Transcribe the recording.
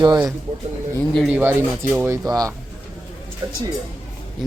હિંદીડી વારીનો થયો હોય તો આ. अच्छी है.